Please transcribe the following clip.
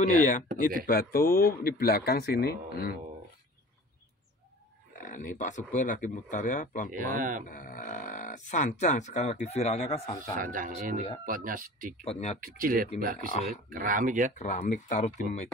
Ini ya, ini di batu di belakang sini. Nah, ini Pak Supir lagi mutar ya pelan-pelan. Nah, sancang sekarang lagi viralnya kan sancang. Sancang ini ya. Potnya sedikit, potnya kecil ya, bagus ya. Keramik ya. Keramik taruh di meja.